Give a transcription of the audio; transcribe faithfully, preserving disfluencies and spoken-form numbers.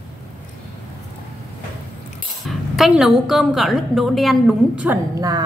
Cách nấu cơm gạo lứt đỗ đen đúng chuẩn là.